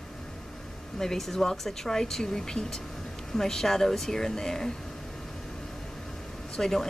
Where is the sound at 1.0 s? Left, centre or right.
Centre.